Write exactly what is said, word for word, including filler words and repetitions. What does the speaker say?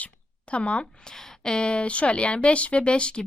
Tamam. Ee, şöyle yani beş ve beş gibi.